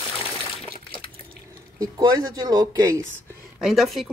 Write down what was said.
Que coisa de louco que é isso. Ainda fica.